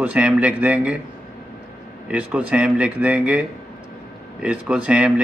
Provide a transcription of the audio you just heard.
Same लिख देंगे, इसको सेम लिख देंगे, इसको सेम।